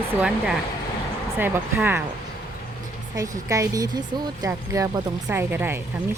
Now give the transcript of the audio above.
สวนจ้ะ ใส่บักพร้าว ใส่ขี้ไก่ดีที่สุดจ้ะ เกลือบ่ต้องใส่ก็ได้ ถ้ามี